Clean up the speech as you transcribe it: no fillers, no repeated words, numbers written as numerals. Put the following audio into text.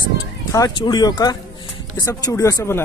था चूड़ियों का, ये सब चूड़ियों से बना।